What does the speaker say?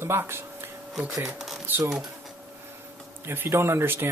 The box. Okay, so if you don't understand